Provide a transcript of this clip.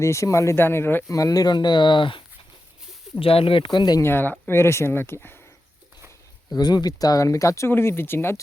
తీసి మళ్ళీ దాన్ని మళ్ళీ రెండు జాయింట్లు పెట్టుకొని తెంగాల వేరే చేనులకి. ఇక చూపిస్తా కానీ మీకు అచ్చు కూడా తీపిచ్చిండు. అచ్చు.